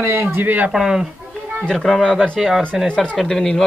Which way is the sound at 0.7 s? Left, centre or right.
Centre.